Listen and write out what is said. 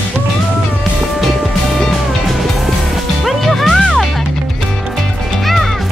What do you have?